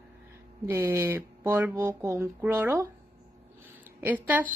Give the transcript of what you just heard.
de polvo con cloro. Estas